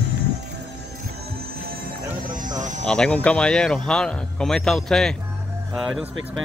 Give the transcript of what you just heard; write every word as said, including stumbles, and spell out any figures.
Ah, tengo un caballero. Ah, ¿cómo está usted? Uh, I don't speak Spanish.